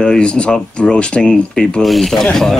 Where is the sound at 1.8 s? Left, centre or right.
Centre.